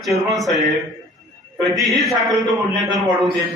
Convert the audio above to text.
Chairman साहेब कधीही साखरेचं मूल्यांकन वाढवू देत.